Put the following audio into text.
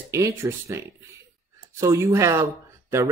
Interesting. So you have